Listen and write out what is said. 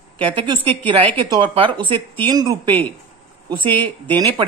कहते हैं कि उसके किराए के तौर पर उसे 3 रुपए उसे देने पड़े।